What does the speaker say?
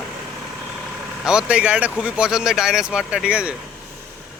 আমার তো এই গাড়িটা খুবই পছন্দ, ডাইনা স্মার্টটা, ঠিক আছে।